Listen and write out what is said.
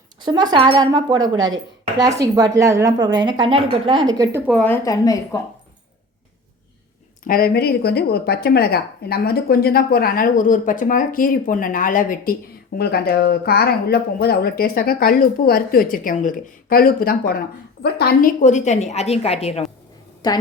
சும்மா சாதாரணமாக போடக்கூடாது. பிளாஸ்டிக் பாட்டில் அதெல்லாம் போடக்கூடாது. ஏன்னா கண்ணாடி பாட்டில் அந்த கெட்டு போகாத தன்மை இருக்கும். அதேமாரி இதுக்கு வந்து ஒரு பச்சை மிளகாய் நம்ம வந்து கொஞ்சம் தான் போடுறோம். அதனால ஒரு ஒரு பச்சை மிளகா கீறி போடணும் நாலாக வெட்டி. உங்களுக்கு அந்த காரம் உள்ளே போகும்போது அவ்வளோ டேஸ்ட்டாக. கல் உப்பு வறுத்து வச்சுருக்கேன், உங்களுக்கு கல் உப்பு தான் போடணும். அப்புறம் தண்ணி, கொதி தண்ணி அதையும் காட்டிடுறோம்.